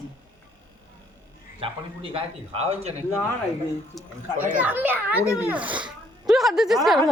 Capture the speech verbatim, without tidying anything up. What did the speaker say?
জাপানি পুটি গায়ে কি ঘা হয়েছে নাকি? না না। তুই হাত দিচ্ছিস কেন?